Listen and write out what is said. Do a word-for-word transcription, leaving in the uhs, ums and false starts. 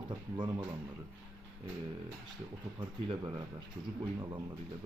Ortak kullanım alanları, işte otoparkıyla beraber, çocuk oyun alanlarıyla.